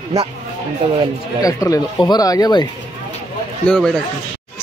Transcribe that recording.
ना ट्रैक्टर ले लो, ऑफर आ गया भाई, ले लो भाई ट्रैक्टर।